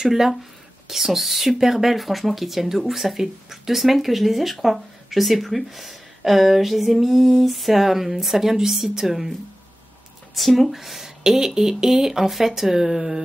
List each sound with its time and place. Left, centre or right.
0.0 s speech: centre
2.0 s speech: centre
10.3 s speech: centre
10.8 s speech: centre